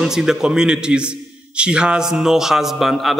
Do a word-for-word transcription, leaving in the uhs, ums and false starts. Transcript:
In the communities. She has no husband.